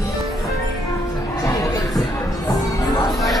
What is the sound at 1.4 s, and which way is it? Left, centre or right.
Music, left.